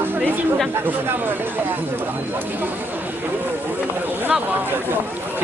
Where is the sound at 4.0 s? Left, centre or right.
Right.